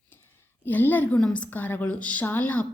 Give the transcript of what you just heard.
ಎಲ್ಲರಿಗೂ ನಮಸ್ಕಾರಗಳು. ಶಾಲಾ.